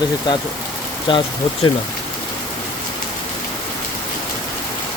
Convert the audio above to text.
চাষ হচ্ছে না।